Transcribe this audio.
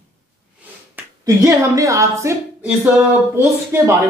तो ये हमने आपसे इस पोस्ट के बारे